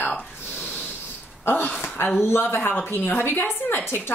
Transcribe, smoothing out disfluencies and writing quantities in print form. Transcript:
Oh, I love a jalapeno. Have you guys seen that TikTok?